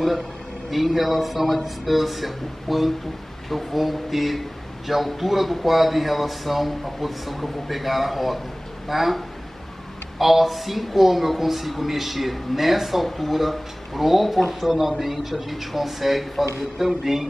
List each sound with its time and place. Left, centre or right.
0.7 s speech: centre
10.1 s speech: centre